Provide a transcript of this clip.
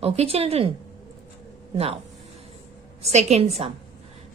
Okay children. Now, second sum.